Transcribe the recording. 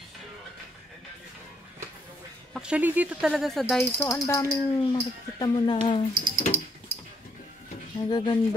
Actually, dito talaga sa Daiso, ang daming makikita mo na magaganda.